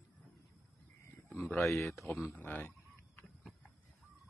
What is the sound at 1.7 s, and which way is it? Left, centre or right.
Speech, left.